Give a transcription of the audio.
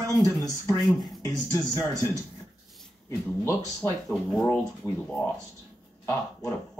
In the spring is deserted. It looks like the world we lost. Ah, what a